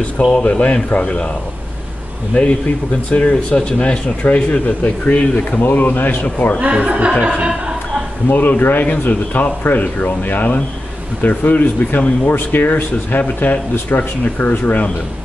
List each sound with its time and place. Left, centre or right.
0.3 s speech: left
3.1 s speech: left
5.6 s speech: left
6.7 s speech: right
7.1 s music: centre
7.3 s a sound: right
8.3 s speech: left